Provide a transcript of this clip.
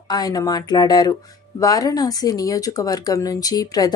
ఆయన మాట్లాడారు. వారణాసి నియోజకవర్గం నుంచి.